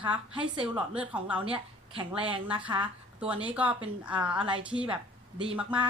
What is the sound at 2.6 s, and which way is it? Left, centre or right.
Speech, centre.